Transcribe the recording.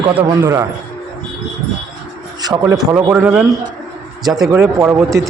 কথা বন্ধুরা, সকলে ফলো করে নেবেন, যাতে করে পরবর্তীতে।